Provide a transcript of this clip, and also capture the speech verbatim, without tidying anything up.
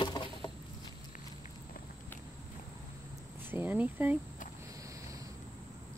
See anything?